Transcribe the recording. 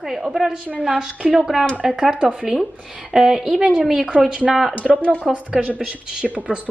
Ok, obraliśmy nasz kilogram kartofli i będziemy je kroić na drobną kostkę, żeby szybciej się po prostu